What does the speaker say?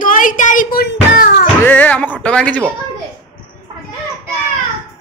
ଦୈତାରୀ ମୁଣ୍ଡ। ଏ ଆମ ଖଟ ଭାଙ୍ଗିଯିବ।